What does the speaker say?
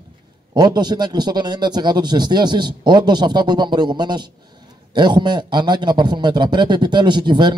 Όντως ήταν κλειστό το 90% της εστίασης, όντως αυτά που είπαμε προηγουμένως, έχουμε ανάγκη να πάρθουν μέτρα. Πρέπει επιτέλους η κυβέρνηση.